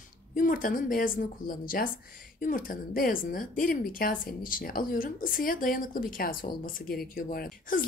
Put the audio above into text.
Yumurtanın beyazını kullanacağız. Yumurtanın beyazını derin bir kasenin içine alıyorum. Isıya dayanıklı bir kase olması gerekiyor bu arada. Hızlı.